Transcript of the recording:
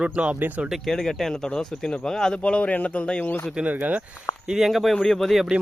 உருட்டணும் அப்படின்னு சொல்லிட்டு கேடுகட்ட எண்ணத்தோட தான் சுற்றின்னு இருப்பாங்க. அது போல் ஒரு எண்ணத்தில் தான் இவங்களும் சுற்றின்னு இருக்காங்க. இது எங்கே போய் முடிய போகுது, எப்படி